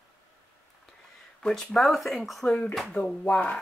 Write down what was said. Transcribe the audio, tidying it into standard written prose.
which both include the Y.